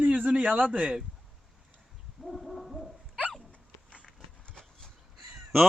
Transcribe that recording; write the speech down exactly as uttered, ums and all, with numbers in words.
Yüzünü yaladı hep. Ne?